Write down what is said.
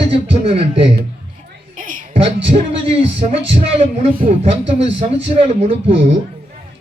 చెప్తున్నానంటే 18 సంవత్సరాల మునుపు, 19 సంవత్సరాల మునుపు.